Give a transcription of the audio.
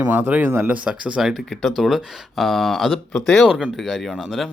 മാത്രമേ ഇത് നല്ല സക്സസ് ആയിട്ട് കിട്ടത്തുള്ളൂ. അത് പ്രത്യേകം ഓർക്കേണ്ട ഒരു കാര്യമാണ്. അന്നേരം.